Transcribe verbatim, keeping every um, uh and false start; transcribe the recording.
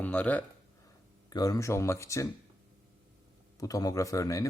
Bunları görmüş olmak için bu tomografi örneğini.